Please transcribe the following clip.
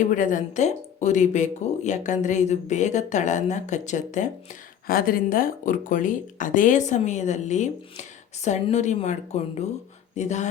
ಬಿಡದಂತೆ ಹುರಿಬೇಕು, ಯಾಕಂದರೆ ಇದು ಬೇಗ ತಳನ ಕಚ್ಚುತ್ತೆ. ಆದ್ದರಿಂದ ಹುರ್ಕೊಳ್ಳಿ. ಅದೇ ಸಮಯದಲ್ಲಿ ಸಣ್ಣುರಿ ಮಾಡಿಕೊಂಡು ನಿಧಾನ.